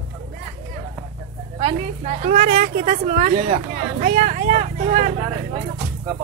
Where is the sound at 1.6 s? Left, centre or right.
Centre.